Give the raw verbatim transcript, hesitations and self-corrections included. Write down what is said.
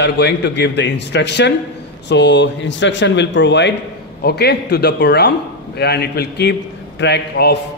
Are going to give the instruction. So instruction will provide, okay, to the program, and it will keep track of.